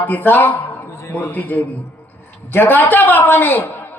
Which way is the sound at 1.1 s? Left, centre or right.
Left.